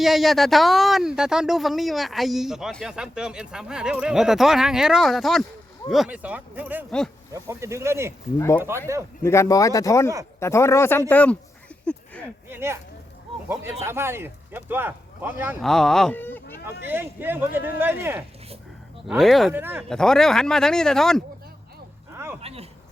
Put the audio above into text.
อย่าตาทอนตาทอนดูฝั่งนี้ว่าไอ้ สะท้อนเสียงซ้ำเติม N35 เร็วเร็ว เออตาทอนห่างแหรอตาทอน ไม่สอนเร็วเร็ว เออ เดี๋ยวผมจะดึงแล้วนี่ บอก สะท้อนเร็ว มีการบอกให้ตาทอนตาทอนรอซ้ำเติม เนี่ยของผม N35 นี่เตรียมตัวพร้อมยัง เอาเอา เอาจริงจริงผมจะดึงเลยเนี่ย เร็วตาทอนเร็วหันมาทางนี้ตาทอน เอา